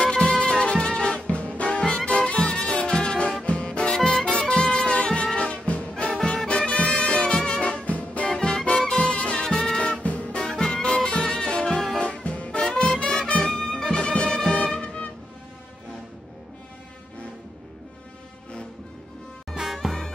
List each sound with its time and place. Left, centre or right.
0.0 s music: left
11.7 s music: centre
12.1 s music: left
13.6 s music: centre
19.5 s music: centre